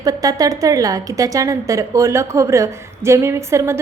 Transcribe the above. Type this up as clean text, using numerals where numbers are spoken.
पत्ता तडतडला की त्याच्यानंतर ओलं खोबरं जे मी मिक्सरमधून.